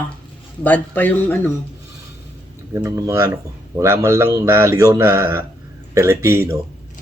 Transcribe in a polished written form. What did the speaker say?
Bad pa yung ano. Ganun ang mga ano ko. Wala man lang naligaw na Pilipino.